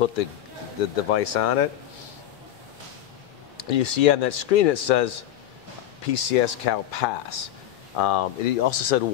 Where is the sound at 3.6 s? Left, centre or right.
Left.